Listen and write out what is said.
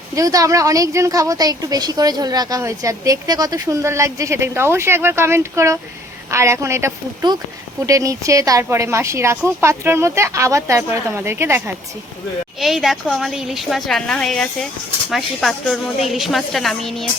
যেহেতু আমরা অনেকজন খাবো তাই একটু বেশি করে ঝোল রাখা হয়েছে। আর দেখতে কত সুন্দর লাগছে সেটা কিন্তু অবশ্যই একবার কমেন্ট করো। আর এখন এটা ফুটুক, ফুটে নিচ্ছে, তারপরে মাসি রাখুক পাত্রর মধ্যে, আবার তারপরে তোমাদেরকে দেখাচ্ছি। এই দেখো আমাদের ইলিশ মাছ রান্না হয়ে গেছে। মাসি পাত্রর মধ্যে ইলিশ মাছটা নামিয়ে নিয়েছে।